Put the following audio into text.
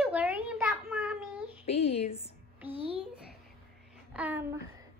Worrying about, Mommy? Bees. Bees?